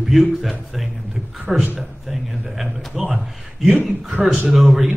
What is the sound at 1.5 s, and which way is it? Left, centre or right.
A man's voice, centre.